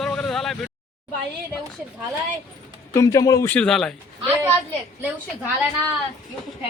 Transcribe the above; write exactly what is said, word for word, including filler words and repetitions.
वगैरे झालाय. बाई, लय उशीर झालाय. तुमच्यामुळे उशीर झालाय. आठ वाजले, लय उशीर झालाय ना. युट्यूब.